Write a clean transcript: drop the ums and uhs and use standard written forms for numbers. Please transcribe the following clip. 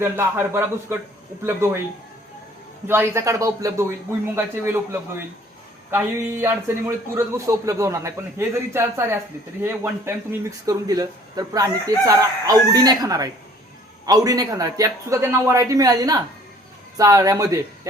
सीझनला हरभरा बुसकट उपलब्ध होईल, ज्वारीचा कडबा उपलब्ध होईल, भुईमुंगाचे वेल उपलब्ध होईल. काही अडचणीमुळे तुरच भुसा उपलब्ध होणार नाही, पण हे जरी चार चारे असले तरी हे वन टाइम तुम्ही मिक्स करून दिलं तर प्राणी ते चारा आवडीने खाणार आहे, आवडीने खाणार आहे. त्यात सुद्धा त्यांना व्हरायटी मिळाली ना चाऱ्यामध्ये.